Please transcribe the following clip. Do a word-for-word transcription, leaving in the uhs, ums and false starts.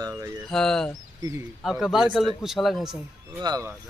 होगा ये। हाँ, आपका बाल का लुक कुछ अलग है सर। वाह वाह।